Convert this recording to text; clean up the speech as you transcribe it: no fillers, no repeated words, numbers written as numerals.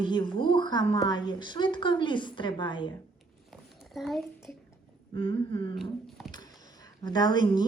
Вуха має, швидко в ліс стрибає. Зайчик. Угу. Вдалині.